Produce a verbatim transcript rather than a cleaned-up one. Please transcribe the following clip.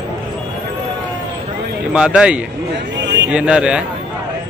ये मादा ही है, ये नर है।